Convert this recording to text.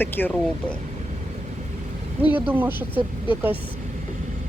Таке робить? Ну, я думаю, що це якась.